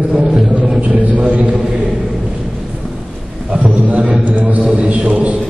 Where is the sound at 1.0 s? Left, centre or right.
Right.